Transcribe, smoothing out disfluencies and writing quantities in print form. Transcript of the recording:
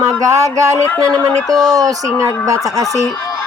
Magagalit na naman ito si Ngagba at saka si